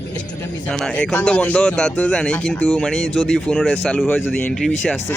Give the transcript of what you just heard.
Student visa. না না, এখন তো বন্ধ তা তো জানি, কিন্তু মানে যদি পুনরায় চালু হয়, যদি এন্ট্রি ভিসা আসতে।